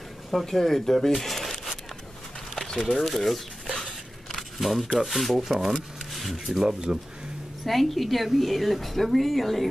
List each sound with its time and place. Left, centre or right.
0.3 s speech: centre
1.2 s crumpling: centre
2.5 s a sound: centre
3.0 s speech: centre
4.6 s speech: centre
5.9 s a sound: centre
6.3 s speech: centre
7.6 s speech: centre